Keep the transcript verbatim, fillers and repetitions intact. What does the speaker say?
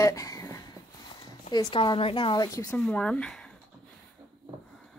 It's got on right now that keeps him warm.